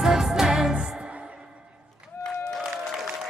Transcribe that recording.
Vznést.